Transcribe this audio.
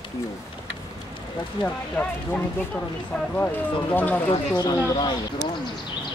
Dar cine ar putea fi? Domnul doctor Alexandroaie sau doamna doctor? Alexandroaie.